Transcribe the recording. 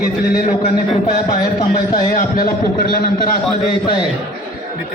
घेतलेले लोकांनी कृपया बाहेर थांबायचं आहे. आपल्याला पुकारल्यानंतर आतमध्ये यायचं आहे.